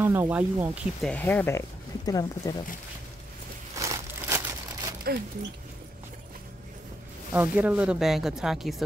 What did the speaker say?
Don't know why you won't keep that hair back. Pick that up and put that up. Oh, get a little bag of Takis so